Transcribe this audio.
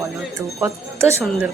বলো তো, কত সুন্দর।